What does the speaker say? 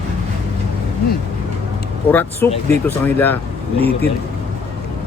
Urat soup dito sa kanila. Litid.